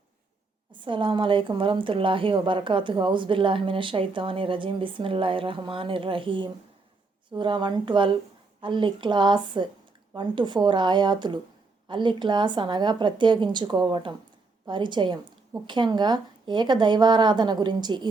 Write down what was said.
అస్సలాము అలైకుం వరహమతుల్లాహి వబర్కాతుహు. ఔజ్ బిల్లాహి మినష్ షైతానిర్ రజీం. బిస్మిల్లాహిర్ రహమానిర్ రహీం. సూరా 112 అల్ ఇఖ్లాస్ 1 to 4 ఆయాతులు. అల్ ఇఖ్లాస్ అనగా ప్రత్యేకించుకోవటం. పరిచయం. ముఖ్యంగా ఏకదైవారాధన గురించి.